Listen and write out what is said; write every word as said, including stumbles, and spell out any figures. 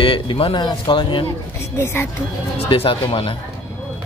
Di mana sekolahnya? S D satu. S D satu mana?